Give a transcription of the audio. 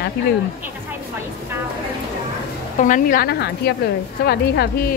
พี่ลืม เอกชัย129 ตรงนั้นมีร้านอาหารเพียบเลย สวัสดีค่ะพี่